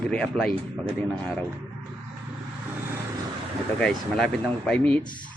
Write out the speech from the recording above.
Re-apply pagdating ng araw. Ito guys, malapit ng 5 minutes.